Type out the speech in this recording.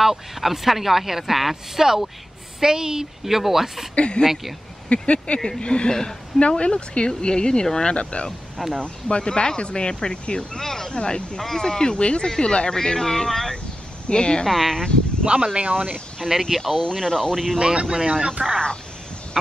I'm telling y'all ahead of time. So save your voice. Thank you. No, it looks cute. Yeah, you need a round up though. I know. But the back is laying pretty cute. I like it. It's a cute wig. It's a cute little everyday wig. Yeah, he's fine. Well, I'm gonna lay on it and let it get old. You know, the older you lay on it.